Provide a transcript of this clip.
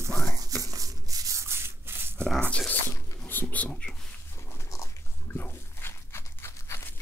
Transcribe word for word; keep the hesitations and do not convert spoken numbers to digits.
Like an artist or some such? No.